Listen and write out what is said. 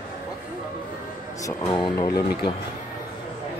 So I don't know. Let me go.